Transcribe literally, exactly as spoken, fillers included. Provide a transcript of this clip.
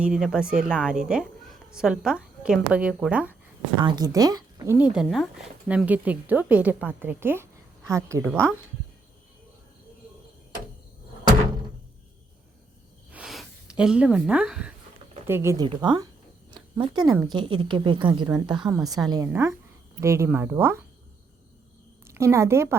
ನೀರಿನ ಪಸೆ ಎಲ್ಲ ಆರಿದೆ, ಸ್ವಲ್ಪ ಕೆಂಪಗೆ ಕೂಡ ಆಗಿದೆ. ಇನ್ನು ಇದನ್ನು ನಮಗೆ ತೆಗೆದು ಬೇರೆ ಪಾತ್ರೆಗೆ ಹಾಕಿಡುವ. ಎಲ್ಲವನ್ನು ತೆಗೆದಿಡುವ. ಮತ್ತು ನಮಗೆ ಇದಕ್ಕೆ ಬೇಕಾಗಿರುವಂತಹ ಮಸಾಲೆಯನ್ನು ರೆಡಿ ಮಾಡುವ. ಇನ್ನು ಅದೇ ಪಾ.